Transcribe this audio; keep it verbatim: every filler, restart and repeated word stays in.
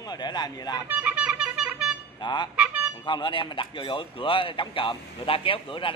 Để làm gì làm. Đó, còn không nữa anh em mình đặt vô vô cửa chống trộm, người ta kéo cửa ra.